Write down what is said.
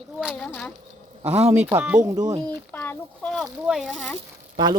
ด้วยนะคะ อ้าวมีผักบุ้งด้วย มีปลาลูกคอกด้วยนะคะ ปลาลูก